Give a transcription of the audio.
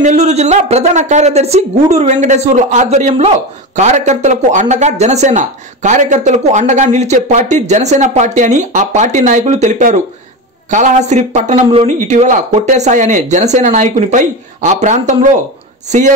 నెల్లూరు జిల్లా ప్రధాన కార్యదర్శి గూడూరు వెంకటేశ్వర్లు ఆధ్వర్యంలో కార్యకర్తలకు అండగా జనసేన, కార్యకర్తలకు అండగా నిలిచే పార్టీ జనసేన పార్టీ అని ఆ పార్టీ నాయకులు తెలిపారు. కాళహస్తి పట్టణంలోని ఇటీవల కొట్టేసాయి అనే జనసేన నాయకునిపై ఆ ప్రాంతంలో సిఐ.